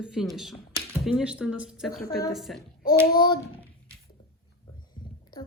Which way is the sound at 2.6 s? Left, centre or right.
Left.